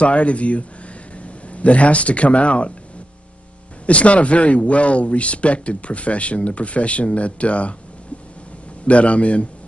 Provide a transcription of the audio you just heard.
Side of you that has to come out. It's not a very well-respected profession, the profession that I'm in.